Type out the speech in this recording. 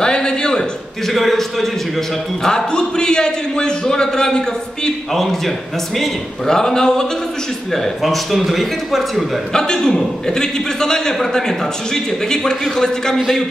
Правильно делаешь. Ты же говорил, что один живешь, а тут... А тут приятель мой Жора Травников спит. А он где? На смене? Право на отдых осуществляет. Вам что, на двоих эту квартиру дали? А ты думал? Это ведь не персональный апартамент, а общежитие. Таких квартир холостякам не дают.